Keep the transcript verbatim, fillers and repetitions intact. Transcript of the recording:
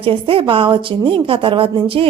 చేస్తే బాగా వచ్చింది. ఇంకా తర్వాత నుంచి.